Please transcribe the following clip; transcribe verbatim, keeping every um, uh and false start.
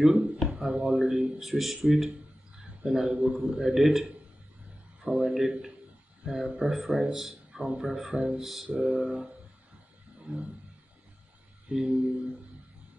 I've already switched to it. Then I'll go to edit, from edit uh, preference, from preference uh, in.